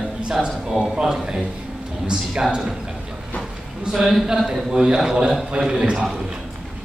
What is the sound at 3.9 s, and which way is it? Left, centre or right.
Speech, centre.